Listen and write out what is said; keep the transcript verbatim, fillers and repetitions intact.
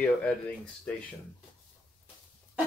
Editing station.